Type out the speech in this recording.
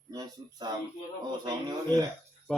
ใหญ่สุด 3 โอ้ 2 นิ้วนี่แหละ